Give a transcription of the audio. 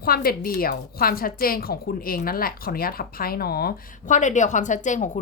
ความเด็ดเดี่ยว ความชัดเจนของคุณเองนั่นแหละ ขออนุญาตทับไพ่เนาะความเด็ดเดี่ยวความชัดเจนของคุณ